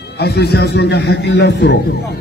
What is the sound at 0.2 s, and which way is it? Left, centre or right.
A man's voice, left.